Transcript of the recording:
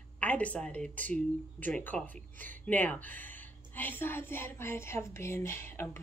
I decided to drink coffee. Now, I thought that might have been a